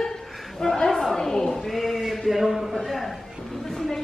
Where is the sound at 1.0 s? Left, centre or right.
Centre.